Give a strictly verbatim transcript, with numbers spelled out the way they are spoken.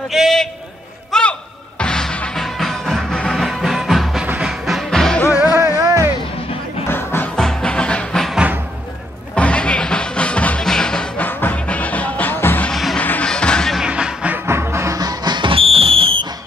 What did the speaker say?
एक, गुरु।